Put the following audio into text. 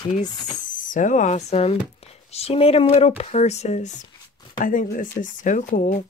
She's so awesome. She made them little purses. I think this is so cool.